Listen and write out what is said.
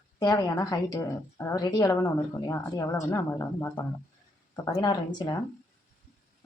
தேவையான ஹைட்டு, அதாவது ரெடி அளவுன்னு ஒன்று இருக்கும் இல்லையா, அது எவ்வளோன்னு நம்ம அதில் வந்து மார்க் பண்ணணும். இப்போ 16 இன்ச்சில்.